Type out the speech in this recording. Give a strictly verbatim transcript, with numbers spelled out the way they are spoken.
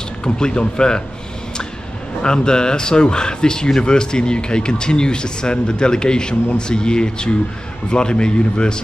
Completely unfair. And uh, so this university in the U K continues to send a delegation once a year to Vladimir University.